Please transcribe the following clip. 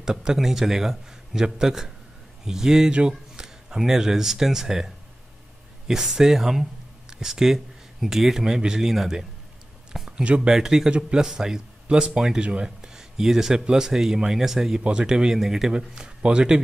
तब तक नहीं चलेगा जब तक ये जो हमने रेजिस्टेंस है इससे हम इसके गेट में बिजली ना दें। जो बैटरी का जो प्लस पॉइंट जो है, ये जैसे प्लस है, ये माइनस है, ये पॉजिटिव है, ये नेगेटिव है। पॉजिटिव।